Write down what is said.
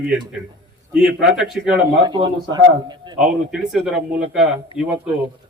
ಅಂತೇಳಿ. ಈ ಪ್ರಾತ್ಯಕ್ಷಿಕೆಗಳ ಮಹತ್ವವನ್ನು ಸಹ ಅವರು ತಿಳಿಸುವುದರ ಮೂಲಕ ಇವತ್ತು.